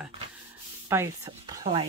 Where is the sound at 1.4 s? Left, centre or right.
Right.